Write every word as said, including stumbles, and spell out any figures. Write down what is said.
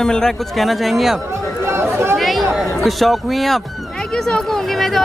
मिल रहा है, कुछ कहना चाहेंगे आप? नहीं। कुछ शौक हुई हैं आप? मैं क्यों शौक होंगी, मैं तो।